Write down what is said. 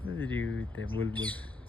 રહ્યું તે બુલબુલ.